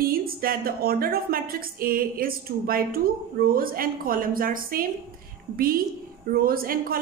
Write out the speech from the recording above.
Means that the order of matrix A is 2 by 2, rows and columns are same. B, rows and columns